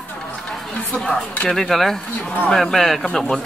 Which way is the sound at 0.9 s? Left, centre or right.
Centre.